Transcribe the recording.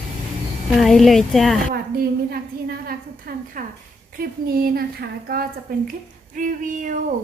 ไปเลยจ้า สวัสดีมิตรรักที่น่ารักทุกท่านค่ะ คลิปนี้นะคะก็จะเป็นคลิปรีวิว